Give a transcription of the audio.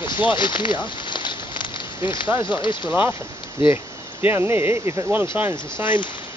It's like this here. If it stays like this, we're laughing. Yeah. Down there, what I'm saying is the same.